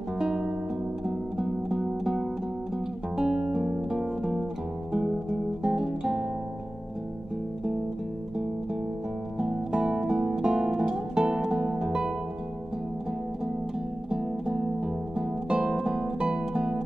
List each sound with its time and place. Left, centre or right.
0.2 s music: centre
9.7 s music: centre
14.1 s music: centre